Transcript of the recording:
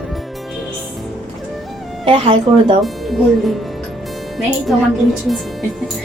এ high করে দাও। নেই তোমাকে।